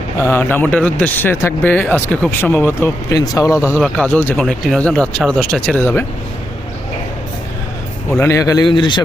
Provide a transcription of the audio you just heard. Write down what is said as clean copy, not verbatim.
ডামুড্যার উদ্দেশ্যে থাকবে আজকে খুব সম্ভবত প্রিন্স আওলাদ অথবা কাজল, যে কোনো একটি নৌযান রাত 10:30টায় ছেড়ে যাবে। উলানিয়া কালীগঞ্জ ইলিশা।